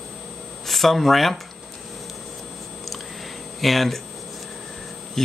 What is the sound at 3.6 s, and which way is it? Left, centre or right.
Speech, centre.